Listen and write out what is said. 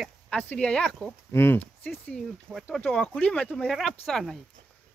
Asilia yako sisi watoto wa wakulima tumerap sana hii.